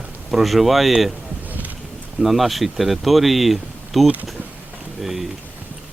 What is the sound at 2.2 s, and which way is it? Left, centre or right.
Speech, centre.